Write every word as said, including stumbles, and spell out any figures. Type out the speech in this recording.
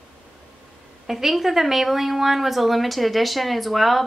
I think that the Maybelline one was a limited edition as well.